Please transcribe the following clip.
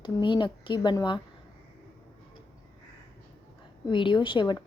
तुम्ही नक्की बनवा. व्हिडिओ शेवट.